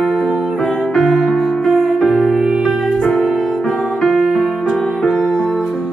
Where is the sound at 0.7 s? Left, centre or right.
Centre.